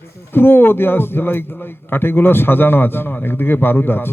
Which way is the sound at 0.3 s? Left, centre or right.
Left.